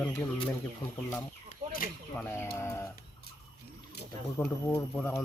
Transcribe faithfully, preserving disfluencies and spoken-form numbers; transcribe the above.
মেনকে phone করলাম, মানে বৈকুণ্ঠপুর বোদাগঞ্জ।